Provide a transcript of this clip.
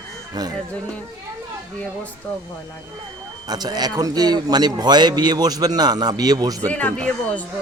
হ্যাঁ। এর জন্য বিয়ে বসতেও ভয় লাগে। আচ্ছা, এখন কি মানে ভয়ে বিয়ে বসবেন না, না বিয়ে বসবেন? কোনটা? জি না, বিয়ে বসবো।